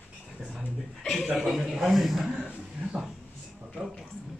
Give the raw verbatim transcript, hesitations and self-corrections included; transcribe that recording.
Kita ke sana deh. Kita pamit pamit. Kenapa? Siapa tahu.